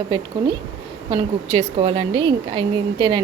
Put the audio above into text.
పెట్టుకుని మనం కుక్ చేసుకోవాలండి. ఇంకా ఇంతేనండి.